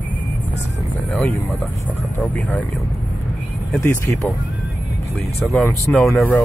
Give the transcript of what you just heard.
This is insane. Oh, you motherfucker. Throw behind you. Hit these people. Please. I love snow in a row.